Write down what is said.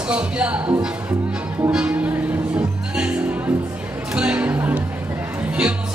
Scoppia. Teresa, ti prego, io non